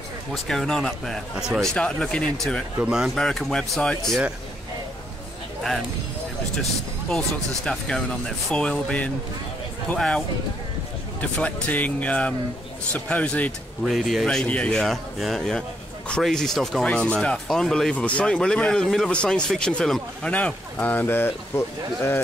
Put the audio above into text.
What's going on up there? That's right. Started looking into it. Good man. American websites. Yeah. And it was just all sorts of stuff going on there. Foil being put out, deflecting supposed radiation. Yeah. Crazy stuff going on, man. Stuff. Unbelievable. Yeah. We're living in the middle of a science fiction film. I know. And but.